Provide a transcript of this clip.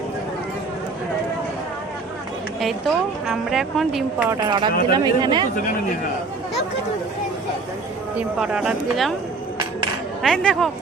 এই তো আমরা এখন ডিম পাউডার অর্ডার দিলাম, এখানে ডিম পাউডার অর্ডার দিলাম। রাইন দেখো।